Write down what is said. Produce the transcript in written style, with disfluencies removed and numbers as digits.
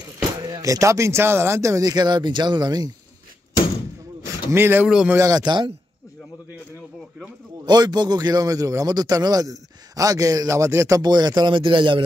Que está pinchada adelante, me tienes que dar el pinchazo también. 1000 euros me voy a gastar. Pues si la moto tiene que tener pocos kilómetros. Hoy pocos kilómetros. La moto está nueva. Ah, que la batería está un poco desgastada, la meteré ya.